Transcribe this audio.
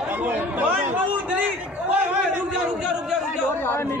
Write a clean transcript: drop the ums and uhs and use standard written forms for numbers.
1 2 3। ओए ओए रुक जा रुक जा रुक जा रुक जा।